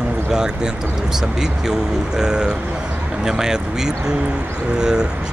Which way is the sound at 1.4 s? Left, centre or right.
Centre.